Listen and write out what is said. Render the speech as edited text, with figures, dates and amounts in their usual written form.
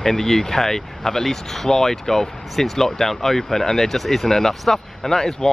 In the UK have at least tried golf since lockdown open, and there just isn't enough stuff, and that is why.